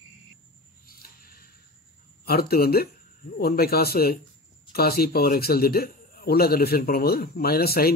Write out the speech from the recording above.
அடுத்து வந்து 1 by cos e power x எழுதிட்டு உள்ள டிஃபரன்ஷியேட் பண்ணும்போது மைனஸ் சைன்.